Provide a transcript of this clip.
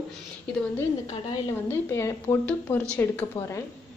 இது வந்து இந்த கடாயில் வந்து இப்போ போட்டு பொரிச்சு எடுக்க போகிறேன்.